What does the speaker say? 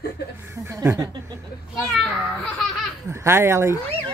Hey, Ellie.